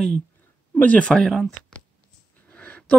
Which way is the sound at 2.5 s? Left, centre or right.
Left.